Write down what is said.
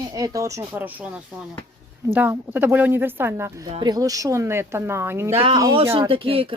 Это очень хорошо на Соня. Да, вот это более универсально. Да. Приглушенные тона, они не такие Да, очень яркие. Такие.